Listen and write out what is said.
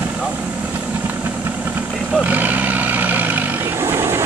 No.